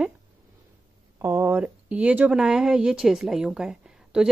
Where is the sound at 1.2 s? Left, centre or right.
Centre.